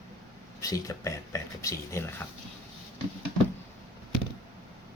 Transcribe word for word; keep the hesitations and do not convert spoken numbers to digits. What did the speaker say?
สี่กับ แปด แปด กับ สี่ นี่แหละครับ